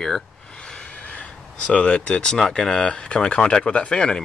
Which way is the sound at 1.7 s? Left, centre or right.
Left.